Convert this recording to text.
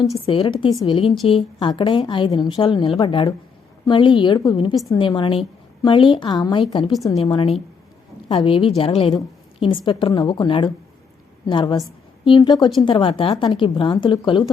Cigarette తీసి వెలిగించి అక్కడే 5 నిమిషాలు నిలబడ్డాడు. మళ్ళీ ఏడుపు వినిపిస్తుందేమోనని, మళ్ళీ ఆ అమ్మాయి కనిపిస్తుందేమోనని. అవేవీ జరగలేదు. ఇన్స్పెక్టర్ నవ్వుకున్నాడు. నర్వస్. ఇంట్లోకొచ్చిన తర్వాత తనకి భ్రాంతులు కలుగుతూ.